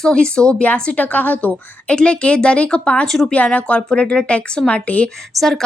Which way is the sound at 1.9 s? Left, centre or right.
Centre.